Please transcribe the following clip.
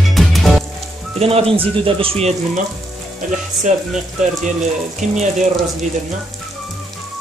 إذا غادي نزيدو دابا شوية د الماء على حساب المقدار ديال الكمية ديال الرز اللي درنا.